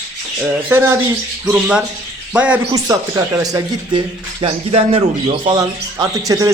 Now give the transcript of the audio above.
Fena değil durumlar. Bayağı bir kuş sattık arkadaşlar, gitti. Yani gidenler oluyor falan. Artık çetele.